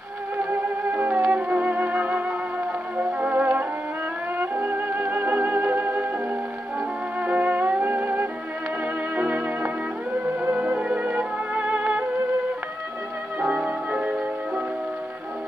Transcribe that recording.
(no speech)